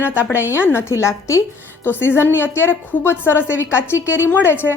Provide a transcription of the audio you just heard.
આપણે અહીંયા નથી લાગતી. તો સિઝનની અત્યારે ખૂબ જ સરસ એવી કાચી કેરી મળે છે.